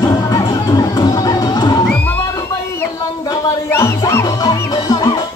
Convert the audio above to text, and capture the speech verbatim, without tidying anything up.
అమ్మవారు బయలెల్లంగా వారి ఆదిశక్తి బయలెల్లంగా.